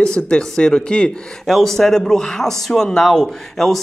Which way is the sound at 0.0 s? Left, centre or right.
Centre.